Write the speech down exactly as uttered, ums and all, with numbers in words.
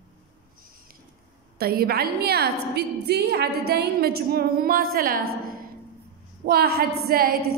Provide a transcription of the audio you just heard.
طيب على المئات بدي عددين مجموعهما ثلاث، واحد زائد.